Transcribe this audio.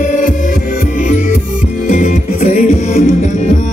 ใจงามดัง